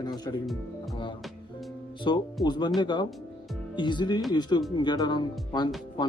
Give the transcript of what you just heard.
I was studying, so उस बंदे का easily used to get around 1.